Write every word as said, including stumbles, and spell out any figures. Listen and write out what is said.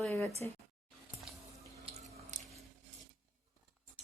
হয়ে গেছে।